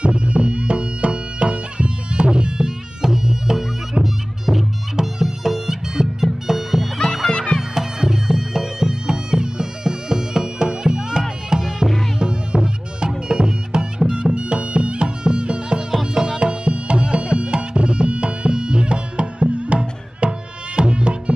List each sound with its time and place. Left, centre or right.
0.0 s music: right; by 6.8 s centre
7.2 s music: left
7.7 s music: centre; by 15.8 s right
15.9 s music: centre
16.3 s music: right